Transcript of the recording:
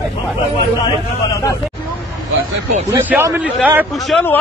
Policial militar puxando o